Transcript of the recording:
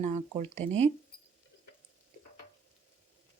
ಹಾಕ್ಕೊಳ್ತೇನೆ.